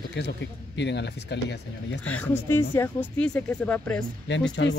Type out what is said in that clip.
¿Qué es lo que piden a la fiscalía, señora? Ya están haciendo Justicia, justicia, que se va preso. ¿Le han dicho algo?